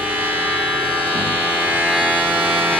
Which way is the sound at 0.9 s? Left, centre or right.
Right.